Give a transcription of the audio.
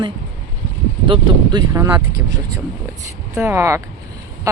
Тобто будуть гранатики вже в цьому році. Так.